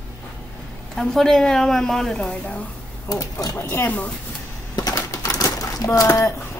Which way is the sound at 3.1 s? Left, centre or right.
Left.